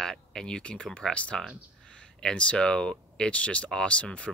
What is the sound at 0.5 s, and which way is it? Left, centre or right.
Speech, left.